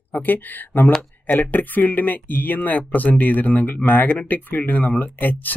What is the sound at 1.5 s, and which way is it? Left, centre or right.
Speech, left.